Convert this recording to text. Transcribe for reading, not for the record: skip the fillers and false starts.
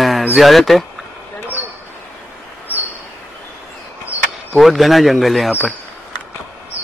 ज़ियारत है। बहुत घना जंगल है यहाँ पर।